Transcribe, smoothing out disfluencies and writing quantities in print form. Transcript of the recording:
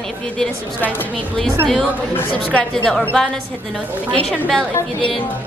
If you didn't subscribe to me, please do subscribe to the Urbanos. Hit the notification bell if you didn't.